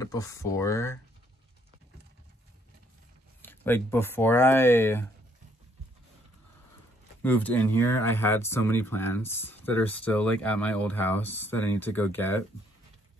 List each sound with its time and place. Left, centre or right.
0.0 s speech: centre
3.4 s speech: centre
7.2 s speech: centre